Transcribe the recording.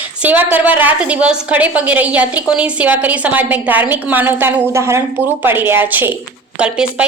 સેવા કરવા રાત દિવસ ખડે પગે રહી યાત્રિકોની સેવા કરી સમાજમાં એક ધાર્મિક માનવતાનું ઉદાહરણ પૂરું પાડી રહ્યા છે. કલ્પેશભાઈ.